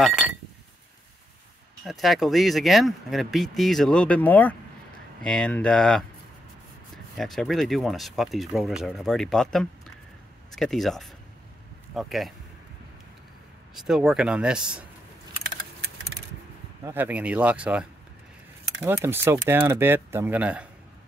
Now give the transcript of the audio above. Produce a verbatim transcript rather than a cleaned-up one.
I tackle these again. I'm gonna beat these a little bit more, and uh, actually I really do want to swap these rotors out. I've already bought them. Let's get these off. Okay, still working on this. Not having any luck, so I, I let them soak down a bit. I'm gonna